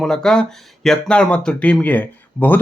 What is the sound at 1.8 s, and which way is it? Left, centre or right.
Speech, left.